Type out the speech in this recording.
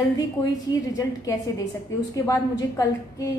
जल्दी कोई चीज़ रिजल्ट कैसे दे सकती है। उसके बाद मुझे कल के